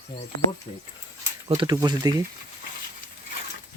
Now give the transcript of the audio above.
কতটুকু পড়ছে দেখি।